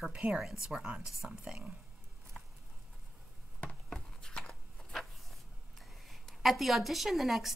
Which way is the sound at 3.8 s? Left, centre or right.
Centre.